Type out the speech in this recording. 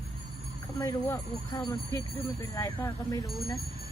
ก็ไม่รู้ว่าหัวเข้ามันพิษหรือมันเป็นไรป้าก็ไม่รู้นะ